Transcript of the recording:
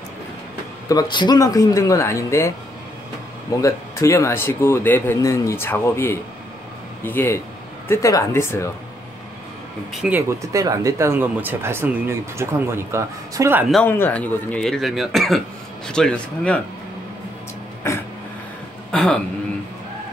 막 죽을 만큼 힘든 건 아닌데 뭔가 들여 마시고 내뱉는 이 작업이 이게 뜻대로 안 됐어요. 핑계고 뜻대로 안 됐다는 건 뭐 제 발성 능력이 부족한 거니까 소리가 안 나오는 건 아니거든요. 예를 들면 구절 연습하면.